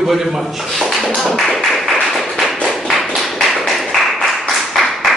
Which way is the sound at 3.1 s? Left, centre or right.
Centre.